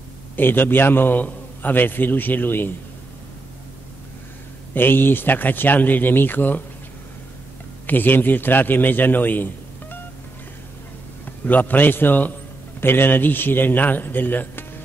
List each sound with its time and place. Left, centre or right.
0.4 s a man's voice: left
4.7 s a man's voice: left
7.8 s a man's voice: left
11.4 s a man's voice: left